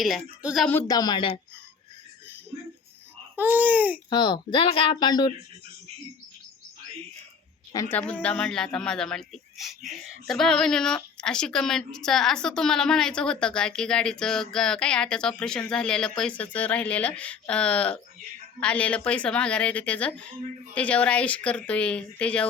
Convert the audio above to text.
तुझा मुद्दा मांडा. हो, झाला का मांडून? यांचा मुद्दा मांडला, आता माझा मांडते. तर भावा बहिणीनो, अशी कमेंटचा असं तुम्हाला म्हणायचं होतं का की गाडीचं काय आत्याचं ऑपरेशन झालेलं पैशाचं राहिलेलं आलेलं पैसा माघार येतं, त्याच्यावर आयुष करतोय त्याच्यावर.